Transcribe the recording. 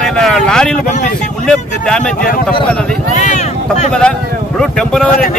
లారీలు పంపించి ఉండే డ్యామేజ్ చేయడం తప్పు కదా, అది తప్పు కదా. ఇప్పుడు టెంపరవరీ.